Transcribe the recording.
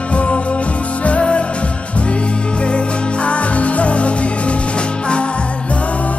Ocean, baby, I love you. I love.